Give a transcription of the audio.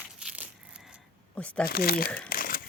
Ось так я їх.